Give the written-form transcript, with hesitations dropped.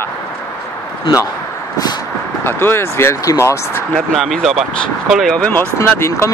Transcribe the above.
No. A tu jest wielki most nad nami, zobacz. Kolejowy most nad Inką.